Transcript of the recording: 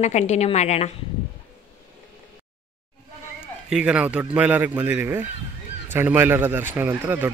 Continue ಮಾಡೋಣ. ಈಗ ನಾವು ದೊಡ್ಡ ಮೈಲಾರಕ್ಕೆ ಬಂದಿದ್ದೀವಿ. ಸಣ್ಣ ಮೈಲಾರ ದರ್ಶನ ನಂತರ ದೊಡ್ಡ.